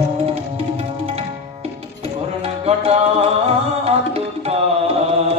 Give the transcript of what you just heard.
کرن گھٹا ات۔